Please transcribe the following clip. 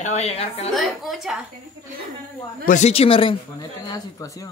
Ya va a llegar, No escucha. Pues sí, Chimerrín. Ponete en la situación.